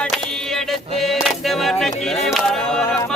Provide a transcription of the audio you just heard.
அடி எடுத்து ரெண்டு வர்ண கிளி வர.